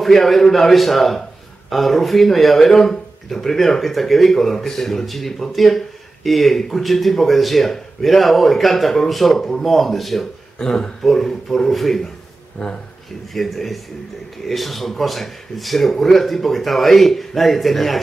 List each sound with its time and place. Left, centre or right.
0.0 s speech: centre
10.6 s speech: centre
12.6 s speech: centre
13.3 s speech: centre